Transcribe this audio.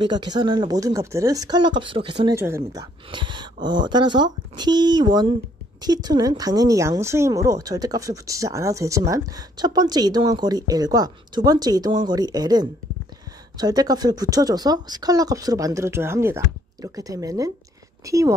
우리가 계산하는 모든 값들은 스칼라 값으로 계산해줘야 됩니다. 따라서 T1, T2는 당연히 양수이므로 절대값을 붙이지 않아도 되지만 첫 번째 이동한 거리 L과 두 번째 이동한 거리 L은 절대값을 붙여줘서 스칼라 값으로 만들어줘야 합니다. 이렇게 되면은 T1,